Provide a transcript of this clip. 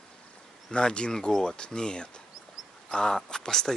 на один год, нет, а в постоянном.